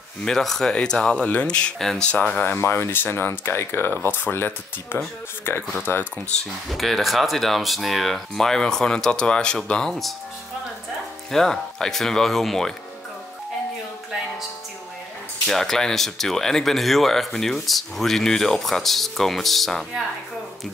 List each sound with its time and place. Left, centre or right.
0.2 s speech: centre
2.6 s speech: left
6.7 s speech: centre
11.3 s speech: centre
15.4 s speech: centre